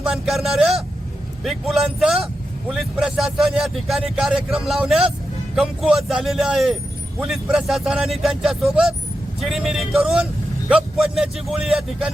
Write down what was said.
निर्माण करणाऱ्या big बुलांचा police प्रशासन या ठिकाणी कार्यक्रम लावण्यास कमकुवत झालेले आहे. पोलीस प्रशासनाने त्यांच्यासोबत चिरीमिरी करून गप पडण्याची गोळी या ठिकाणी.